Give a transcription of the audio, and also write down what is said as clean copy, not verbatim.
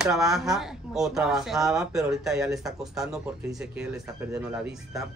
Trabaja o trabajaba, pero ahorita ya le está costando porque dice que él está perdiendo la vista.